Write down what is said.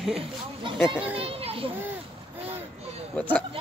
What's up?